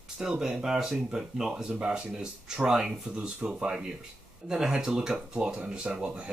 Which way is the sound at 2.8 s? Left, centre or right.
Right.